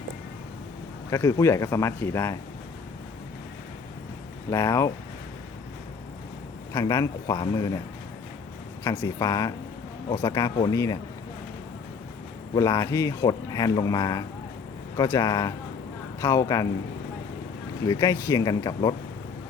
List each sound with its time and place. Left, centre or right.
1.1 s speech: centre
4.5 s speech: centre
6.7 s speech: centre
9.0 s speech: centre
12.5 s speech: centre
17.8 s speech: centre